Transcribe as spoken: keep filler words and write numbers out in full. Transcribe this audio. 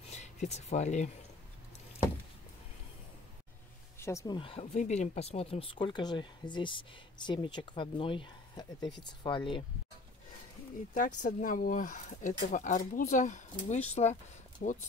фицефалии. Сейчас мы выберем, посмотрим, сколько же здесь семечек в одной этой фицефалии. Итак, с одного этого арбуза вышло вот.